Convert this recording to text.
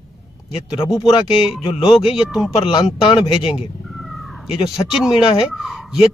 ये रबूपुरा के जो लोग हैं ये तुम पर लानतान भेजेंगे। ये जो सचिन मीणा है ये।